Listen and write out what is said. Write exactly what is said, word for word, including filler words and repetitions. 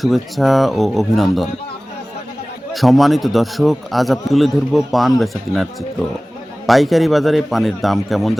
শুভেচ্ছা ও অভিনন্দন। সম্মানিত দর্শক, আজ আপনি তুলে ধরব পান বেচা কেনার চিত্র। পাইকারি বাজারে পানের দাম কেমন।